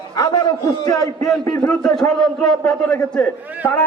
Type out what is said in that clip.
আবারও কুষ্টিয়ায় বিএনপির বিরুদ্ধে ষড়যন্ত্র অব্যাহত রেখেছে তারা।